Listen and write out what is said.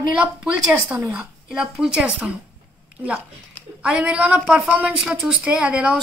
ఇలా పుల్ చేస్తాను, ఇలా పుల్ చేస్తాను ఇలా. అది మీరు కన్నా పర్ఫార్మెన్స్లో చూస్తే అది ఎలా.